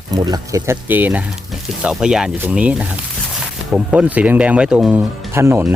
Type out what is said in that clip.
หมุดหลักเขตชัดเจนนะฮะนี่คือเสาพยานอยู่ตรงนี้นะครับ ผมพ่นสีแดงๆไว้ตรงถนน